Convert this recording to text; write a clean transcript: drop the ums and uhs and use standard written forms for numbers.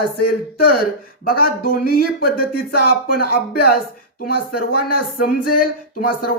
असेल तर बघा, दोन्हीही पद्धतीचा आपण अभ्यास तुम्हा सर्वांना समजेल, तुम्हा सर्व.